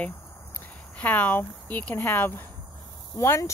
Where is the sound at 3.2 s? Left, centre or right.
Left.